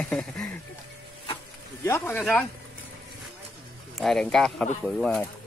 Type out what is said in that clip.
Vớt qua Sơn. Đây đừng cá không biết bự mà.